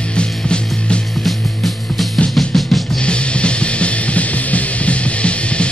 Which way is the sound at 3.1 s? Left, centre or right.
Left.